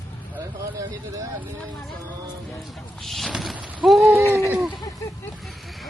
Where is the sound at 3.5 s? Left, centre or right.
Centre.